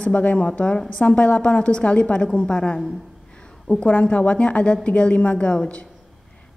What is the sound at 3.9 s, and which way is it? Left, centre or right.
A woman's voice, left.